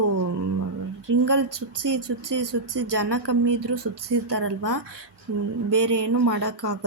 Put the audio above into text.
ರಿಂಗಲ್ಲಿ ಸುತ್ತಿಸಿ ಸುತ್ತಿಸಿ ಸುತ್ತಿಸಿ ಜನ ಕಮ್ಮಿ ಇದ್ದರೂ ಸುತ್ತಿಸಿರ್ತಾರಲ್ವ, ಬೇರೆ ಏನೂ ಮಾಡೋಕ್ಕಾಗ.